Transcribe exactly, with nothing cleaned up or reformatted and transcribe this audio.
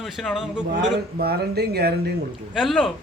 മെഷീനാണ് നമുക്ക് കൂടുതൽ. വാറണ്ടിയും ഗ്യാരണ്ടിയും കൊടുക്കും. എല്ലാം.